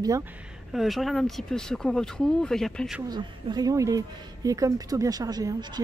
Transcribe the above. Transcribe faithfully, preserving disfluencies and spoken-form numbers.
Bien. Euh, je regarde un petit peu ce qu'on retrouve. Il y a plein de choses. Le rayon, il est, il est quand même plutôt bien chargé, hein. Je